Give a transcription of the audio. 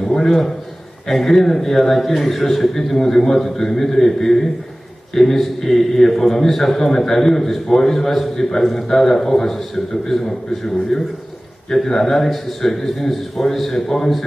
Συμβούλιο, εγκρίνεται η ανακήρυξη ως επίτιμου δημότη του Δημήτρη Επίδη και η απονομή σε αυτό μεταλλίου της πόλης βάσει της υπαριθμού τάδε απόφασης της Επιτροπής Δημοτικού Συμβουλίου για την ανάδειξη της ιστορικής μνήμης της πόλης σε επόμενη.